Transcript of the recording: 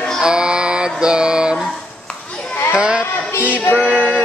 Adam. Happy birthday.